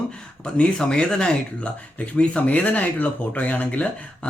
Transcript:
പത്നി സമേതനായിട്ടുള്ള, ലക്ഷ്മി സമേതനായിട്ടുള്ള ഫോട്ടോയാണെങ്കിൽ.